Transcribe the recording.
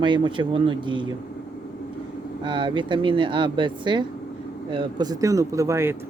Має мочегонну дію. А вітаміни А, Б, С позитивно впливають.